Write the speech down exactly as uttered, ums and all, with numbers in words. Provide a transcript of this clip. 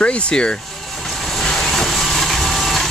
Trays here.